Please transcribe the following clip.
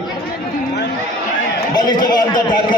ಬಲಿಷ್ಠವಾದಂತ tackle.